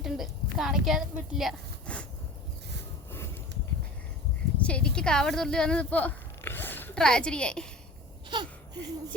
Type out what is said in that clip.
ഉണ്ട്, കാണിക്കാൻ പറ്റില്ല. ശരിക്ക് കാവടി തുള്ളി വന്നതിപ്പോ ട്രാജഡിയായി.